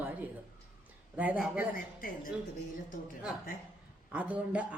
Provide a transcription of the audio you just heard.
ചെയ്തു. അതായത് അവളെ വെയിലത്തോട്ട്. അതുകൊണ്ട്.